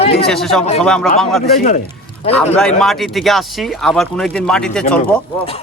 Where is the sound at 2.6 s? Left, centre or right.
Centre.